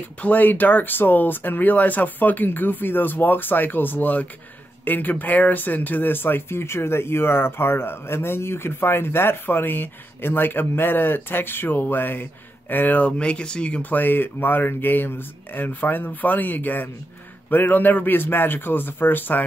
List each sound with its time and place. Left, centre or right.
0.2 s speech: left
13.2 s speech: centre
13.8 s speech: left